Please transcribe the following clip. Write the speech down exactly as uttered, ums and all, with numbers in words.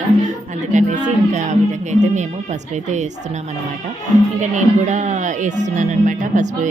అందుకనేసి ఇంకా ఆ విధంగా అయితే మేము పసుపు అయితే వేస్తున్నాం అనమాట. ఇంకా నేను కూడా వేస్తున్నాను అనమాట పసుపు.